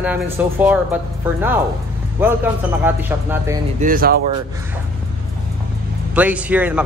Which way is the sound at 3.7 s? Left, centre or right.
Right.